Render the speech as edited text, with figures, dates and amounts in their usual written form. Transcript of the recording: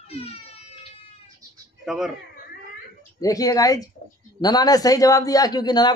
Cover. देखिए guys, नना ने सही जवाब दिया क्योंकि नना।